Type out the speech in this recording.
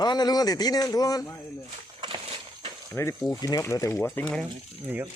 อ๋อนั่นลุงกันตีนี่ตัวมัน อันนี้ที่ปูกินนะครับเหลือแต่หัวทิ้งไว้นะครับนี่ครับ